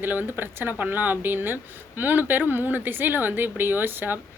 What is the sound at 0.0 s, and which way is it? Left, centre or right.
Speech, right.